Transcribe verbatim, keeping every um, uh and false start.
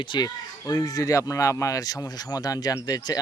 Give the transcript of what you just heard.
হয়েছে। ওই যদি আপনারা আপনার সমস্যার সমাধান জানতে।